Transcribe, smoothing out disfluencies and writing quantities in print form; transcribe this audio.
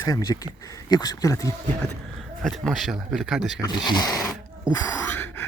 Sevmeyecek ki. Gel kuzum gel hadi gel, gel hadi. Hadi maşallah böyle kardeş kardeş yiyin. Uf.